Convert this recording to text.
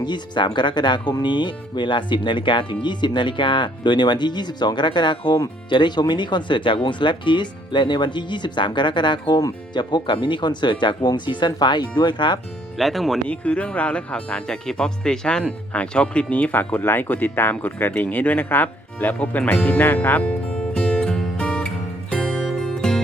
23 กรกฎาคมนี้ เวลา 10 นาฬิกาถึง 20 นาฬิกา โดยในวันที่ 22 กรกฎาคม จะได้ชมมินิคอนเสิร์ตจากวง Slap Kiss และในวันที่ 23 กรกฎาคม จะพบกับมินิคอนเสิร์ตจากวง Season 5 อีกด้วยครับ และทั้งหมดนี้คือเรื่องราวและข่าวสารจาก K-POP Station หากชอบคลิปนี้ฝากกดไลค์ กดติดตาม กดกระดิ่งให้ด้วยนะครับ และพบกันใหม่คลิปหน้าครับ